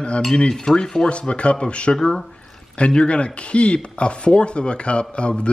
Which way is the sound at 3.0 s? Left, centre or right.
Left.